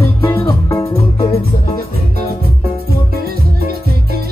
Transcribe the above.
Te quiero? ¿Por qué será que te amo? ¿Por qué será que te quiero?